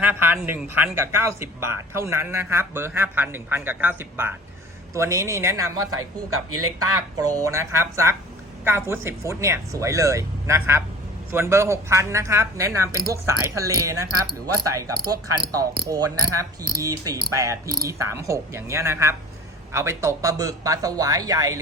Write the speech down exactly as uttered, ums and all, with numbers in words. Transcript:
ห้าพัน หนึ่งพัน กับ เก้าสิบ บาทเท่านั้นนะครับ เบอร์ ห้าพัน หนึ่งพัน กับ เก้าสิบ บาท ตัวนี้นี่แนะนำว่าใส่คู่กับ Electra Go นะครับ สัก เก้า ฟุต สิบ ฟุตเนี่ยสวยเลยนะครับ ส่วนเบอร์ หกพัน นะครับ แนะนำเป็นพวกสายทะเลนะครับ หรือว่าใส่กับพวกคันต่อโคนนะครับ พี อี สี่สิบแปด พี อี สามสิบหก อย่างเงี้ยนะครับ เอาไปตกปลาบึกปลาสวายใหญ่